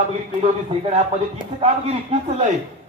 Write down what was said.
कामगिरी केली होती सेकंड हाफ मध्ये, तीच कामगिरी, तीच लय.